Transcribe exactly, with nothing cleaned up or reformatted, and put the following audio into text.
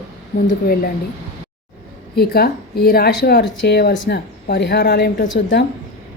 ముందుకు వెళ్ళండి. ఇక ఈ రాశి వారు చేయవలసిన పరిహారాలు ఏమిటో చూద్దాం.